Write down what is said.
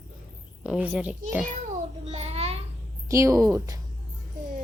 ওই যে আরেকটা কিউট।